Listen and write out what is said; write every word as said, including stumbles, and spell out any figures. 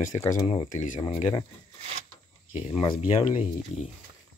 En este caso no utilicé manguera, que es más viable y, y,